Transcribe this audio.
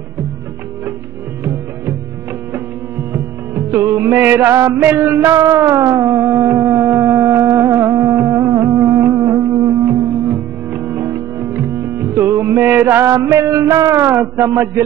तू मेरा मिलना, तू मेरा मिलना समझ।